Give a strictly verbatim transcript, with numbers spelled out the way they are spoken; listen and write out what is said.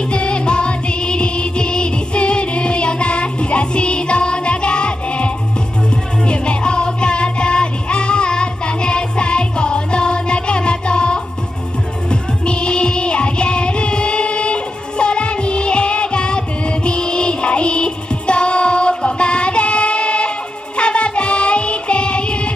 つもじりじりするような日差しの中で夢を語り合ったね、最高の仲間と。見上げる空に描く未来、どこまで羽ばたいてゆ。